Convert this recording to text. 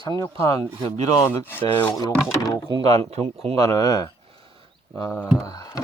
착륙판 밀어 넣을 때 요 공간을.